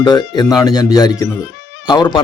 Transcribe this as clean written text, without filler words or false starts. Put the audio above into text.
എന്നാണ് ഞാൻ വിചാരിക്കുന്നത്. അവർ.